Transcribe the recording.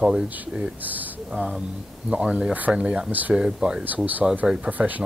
College. It's not only a friendly atmosphere, but it's also a very professional.